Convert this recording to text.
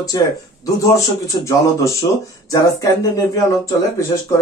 হচ্ছে দুর্ধর্ষ কিছু জলদস্যু, যারা স্ক্যান্ডিনেভিয়ান অঞ্চলে বিশেষ করে।